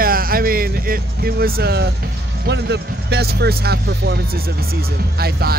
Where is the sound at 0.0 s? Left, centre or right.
Right.